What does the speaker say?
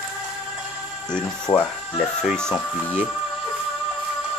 Une fois les feuilles sont pliées,